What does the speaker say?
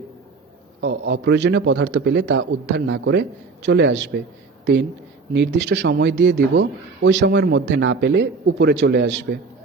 অপ্রয়োজনীয় পদার্থ পেলে তা উদ্ধার না করে চলে আসবে। 3, নির্দিষ্ট সময় দিয়ে দিব, ওই সময়ের মধ্যে না পেলে উপরে চলে আসবে।